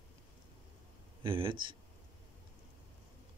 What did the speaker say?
Evet.